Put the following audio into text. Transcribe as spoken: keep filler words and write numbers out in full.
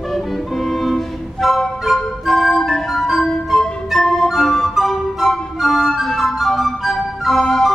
(no speech)